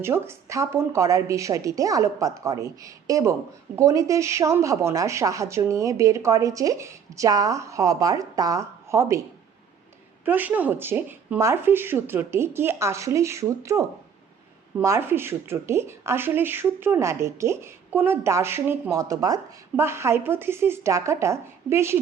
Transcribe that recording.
স্থাপন করার বিষয়টিতে আলোকপাত করে এবং গণিতের সম্ভাবনার সাহায্য নিয়ে বের করে যে যা হবার তা হবে। প্রশ্ন হচ্ছে, মার্ফির সূত্রটি কি আসলে সূত্র? মার্ফির সূত্রটি আসলে সূত্র না ডেকে কোনো দার্শনিক মতবাদ বা হাইপোথিসিস ডাকাটা বেশি।